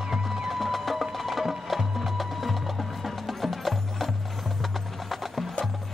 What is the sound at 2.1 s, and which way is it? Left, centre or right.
Music, centre.